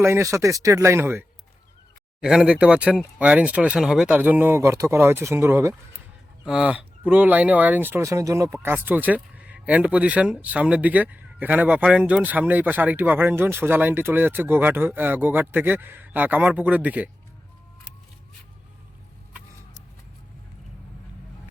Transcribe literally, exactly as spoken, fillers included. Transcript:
লাইনের সাথে straight line হবে। এখানে দেখতে পাচ্ছেন ওয়্যার ইনস্টলেশন হবে, তার জন্য গর্ত করা হয়েছে সুন্দরভাবে। পুরো লাইনে ওয়্যার ইনস্টলেশনের জন্য কাজ চলছে। এন্ড পজিশন সামনের দিকে, এখানে buffer and zone, সামনে এই পাশে আরেকটি buffer and zone. সোজা লাইনটি চলে যাচ্ছে গোঘাট গোঘাট থেকে কামারপুকুরের দিকে।